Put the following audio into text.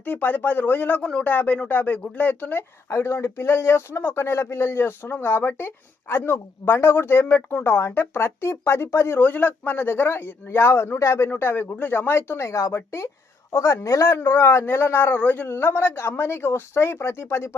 ప్రతి 10 10 రోజులకు 150 150 గుడ్లు అవుతున్నాయి. అటువంటి పిల్లలు చేస్తున్నాం, ఒక నెల పిల్లలు చేస్తున్నాం. కాబట్టి అది నువ్వు బండ గుర్తు ఏం పెట్టుకుంటావు అంటే ప్రతి 10 10 రోజులకు మన దగ్గర 150 150 గుడ్లు జమ అవుతున్నాయి. కాబట్టి ఒక నెలన్నర రోజుల్లో మనకు అమ్మనికి వస్తాయి. ప్రతి 10.